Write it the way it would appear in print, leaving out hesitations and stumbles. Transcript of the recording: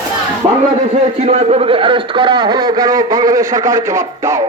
বাংলাদেশে চিন্ময় প্রভুকে অ্যারেস্ট করা হলো কেন? বাংলাদেশ সরকার জবাব দাও।